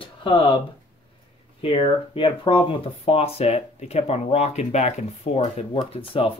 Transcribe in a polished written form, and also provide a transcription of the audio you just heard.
Tub here. We had a problem with the faucet. It kept on rocking back and forth. It worked itself